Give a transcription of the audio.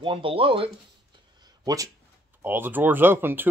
One below it, which all the drawers open,